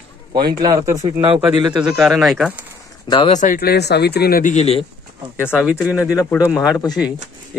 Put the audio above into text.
पॉइंटला Arthur seat नाव का दिलं त्याचं कारण आहे का, डाव्या साईडला हे सावित्री नदी गेली आहे. या सावित्री नदीला पुढं महाडपाशी.